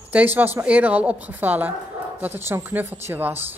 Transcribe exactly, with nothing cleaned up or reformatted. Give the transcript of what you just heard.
Deze was me eerder al opgevallen dat het zo'n knuffeltje was.